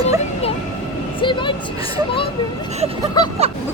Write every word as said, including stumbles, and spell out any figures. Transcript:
Şey, ben çıkışım abi.